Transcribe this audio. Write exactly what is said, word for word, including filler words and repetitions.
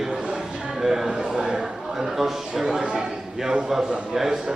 E, e, Ten kościół, ja uważam, ja jestem.